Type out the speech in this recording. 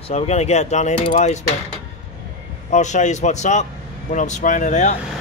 So we're going to get it done anyways, but I'll show you what's up when I'm spraying it out.